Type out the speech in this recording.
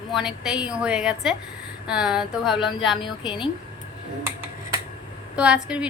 অনেকটাই হয়ে গেছে, তো ভাবলাম যে আমিও খেয়ে নিই। তো আজকের।